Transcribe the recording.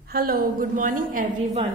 Hello, good morning everyone.